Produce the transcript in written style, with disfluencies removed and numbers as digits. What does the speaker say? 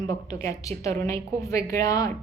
बघतो की आजची तरुणाई खूप वेगळा.